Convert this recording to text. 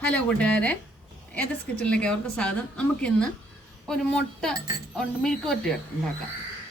Hello കൂട്ടുകാരെ, ഏതസ് കിച്ചണിലേക്ക് അവർക്ക് സ്വാഗതം. നമുക്കിന്ന് ഒരു മുട്ട കൊണ്ട് മെഴുക്കുവരട്ടി ഉണ്ടാക്കാം.